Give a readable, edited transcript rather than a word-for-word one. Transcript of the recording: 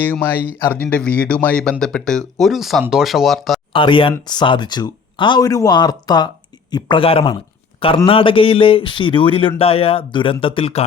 അർജുന്റെ വീടുമായി ബന്ധപ്പെട്ട് ഒരു സന്തോഷ വാർത്ത അറിയാൻ സാധിച്ചു. ആ ഒരു വാർത്ത ഇപ്രകാരമാണ്. കർണാടകയിലെ ഷിരൂരിലുണ്ടായ ദുരന്തത്തിൽ